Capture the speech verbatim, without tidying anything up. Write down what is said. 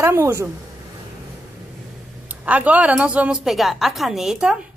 Caramujo. Agora, nós vamos pegar a caneta.